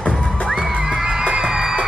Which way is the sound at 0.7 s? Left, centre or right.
Right.